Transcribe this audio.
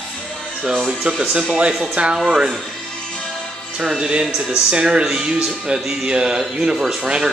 So he took a simple Eiffel Tower and turned it into the center of the universe for energy.